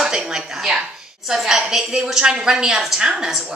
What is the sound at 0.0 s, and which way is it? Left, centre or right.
Dishes, centre.